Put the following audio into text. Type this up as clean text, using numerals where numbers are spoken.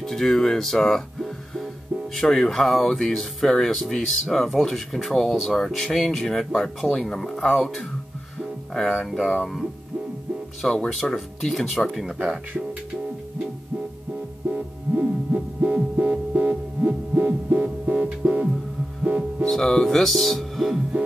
To do is show you how these various voltage controls are changing it by pulling them out, and so we're sort of deconstructing the patch. So this